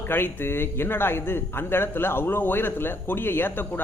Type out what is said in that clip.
கழித்து என்னடா இது, அந்த இடத்துல அவ்வளோ உயரத்துல கொடியை ஏற்றக்கூடாது.